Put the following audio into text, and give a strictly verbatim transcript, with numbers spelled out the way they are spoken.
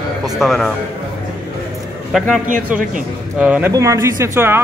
Postavená. Tak nám k ní něco řekni. E, nebo mám říct něco já?